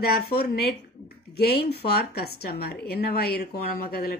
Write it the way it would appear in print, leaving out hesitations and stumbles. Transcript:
Therefore, net gain for customer என்னவா இருக்கும் நமக்கு அதில்?